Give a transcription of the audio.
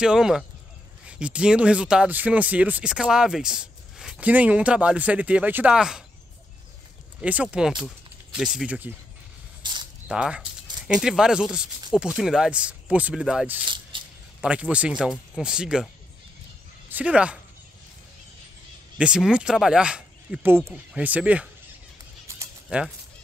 Ama e tendo resultados financeiros escaláveis, que nenhum trabalho CLT vai te dar. Esse é o ponto desse vídeo aqui, tá? Entre várias outras oportunidades, possibilidades, para que você então consiga se livrar desse muito trabalhar e pouco receber, né?